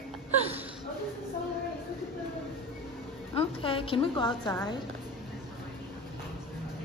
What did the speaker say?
Oh, this is so nice. Look at the. Okay, can we go outside?